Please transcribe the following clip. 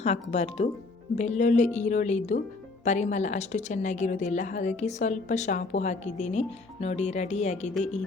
ಹಾಕಬಾರ್ದು. ಬೆಳ್ಳುಳ್ಳಿ ಈರುಳ್ಳಿದು ಪರಿಮಳ ಅಷ್ಟು ಚೆನ್ನಾಗಿರೋದಿಲ್ಲ, ಹಾಗಾಗಿ ಸ್ವಲ್ಪ ಶಾಂಪು ಹಾಕಿದ್ದೀನಿ. ನೋಡಿ, ರೆಡಿಯಾಗಿದೆ. ಈ.